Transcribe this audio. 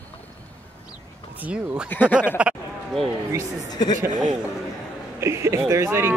It's you. Whoa. Reese's. Whoa. If there's any.